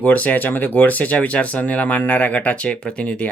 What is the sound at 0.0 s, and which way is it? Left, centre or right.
Speech, left.